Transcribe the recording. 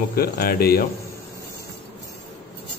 നമുക്ക് ആഡ് ചെയ്യാം.